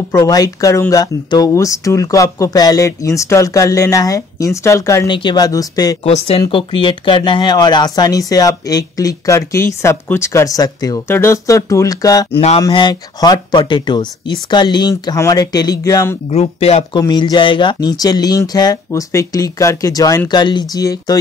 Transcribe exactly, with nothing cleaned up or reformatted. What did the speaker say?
Provide करूंगा। तो उस टूल को आपको पहले इंस्टॉल कर लेना है। इंस्टॉल करने के बाद उस पे क्वेश्चन को क्रिएट करना है और आसानी से आप एक क्लिक करके ही सब कुछ कर सकते हो। तो दोस्तों टूल का नाम है हॉट पोटैटोज। इसका लिंक हमारे टेलीग्राम ग्रुप पे आपको मिल जाएगा, नीचे लिंक है उस पे क्लिक करके ज्वाइन कर लीजिए। तो।